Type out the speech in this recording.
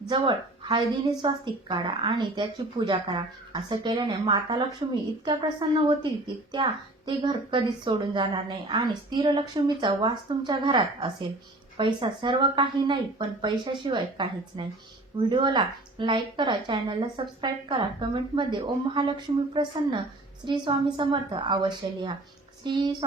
जवळ हळदीने स्वास्तिक काढा आणि त्याची पूजा करा. असं केल्याने माता लक्ष्मी इतक्या प्रसन्न होतील की त्या ते घर कधीच सोडून जाणार नाही आणि स्थिर लक्ष्मीचा वास तुमच्या घरात असेल. पैसा सर्व काही नाही, पण पैशाशिवाय काहीच नाही. व्हिडिओला लाईक करा, चॅनलला सबस्क्राईब करा. कमेंटमध्ये ओम महालक्ष्मी प्रसन्न श्री स्वामी समर्थ अवश्य लिहा. श्री.